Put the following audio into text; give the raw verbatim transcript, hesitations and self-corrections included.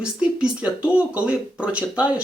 Після того, коли прочитаєш.